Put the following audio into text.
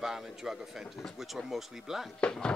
Violent drug offenders, which were mostly black.